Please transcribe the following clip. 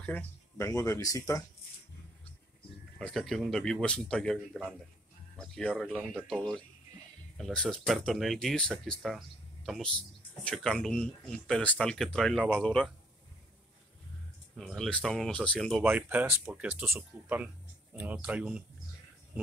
Vengo de visita. Es que aquí donde vivo es un taller grande. Aquí arreglaron de todo. Él es experto en LGs. Aquí está. Estamos checando un pedestal que trae lavadora. Le estamos haciendo bypass porque estos ocupan. ¿No? Trae un